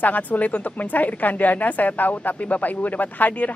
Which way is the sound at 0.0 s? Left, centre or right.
Left.